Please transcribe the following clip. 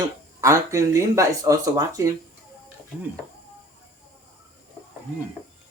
Arkin Limba is also watching.